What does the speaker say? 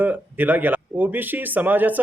दिला गेला. ओबीसी समाजाचा.